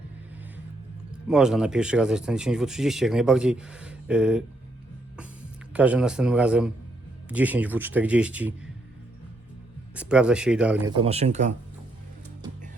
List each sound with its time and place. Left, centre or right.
1.1 s speech: centre
5.7 s speech: centre
9.9 s speech: centre
10.9 s speech: right